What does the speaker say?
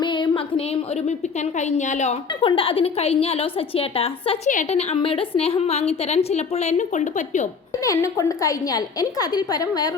അമ്മയെയും മകനെയും ഒരുമിപ്പിക്കാൻ കഴിഞ്ഞാലോ? കൊണ്ട് അതിന് കഴിഞ്ഞാലോ സച്ചിയേട്ടാ? സച്ചിയേട്ടന് അമ്മയുടെ സ്നേഹം വാങ്ങിത്തരാൻ ചിലപ്പോൾ എന്നെ കൊണ്ട് പറ്റുമോ? എന്നെ കൊണ്ട് കഴിഞ്ഞാൽ എനിക്കതിൽ പരം വേറെ.